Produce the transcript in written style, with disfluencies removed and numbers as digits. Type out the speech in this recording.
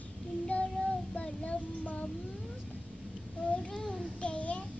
ఇందులో బలం. ఉంటే.